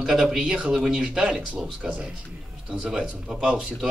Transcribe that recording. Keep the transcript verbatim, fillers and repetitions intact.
Когда приехал, его не ждали, к слову сказать, что называется. Он попал в ситуацию.